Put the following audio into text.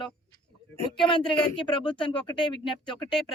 ముఖ్యమంత్రి గారికి, ప్రభుత్వానికి ఒకటే విజ్ఞప్తి, ఒకటే.